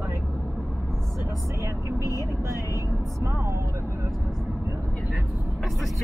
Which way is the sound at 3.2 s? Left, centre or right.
Right.